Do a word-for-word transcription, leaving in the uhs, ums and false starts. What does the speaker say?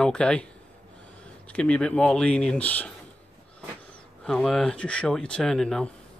Okay, just give me a bit more lenience. I'll uh, just show it you turning now.